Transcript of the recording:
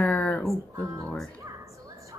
Oh, good Lord.